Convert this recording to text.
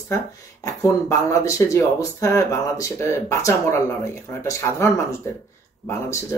এখন বাংলাদেশে যে অবস্থা, বাংলাদেশে এটা বাঁচা মরার লড়াই। এখন একটা সাধারণ মানুষদের, বাংলাদেশে।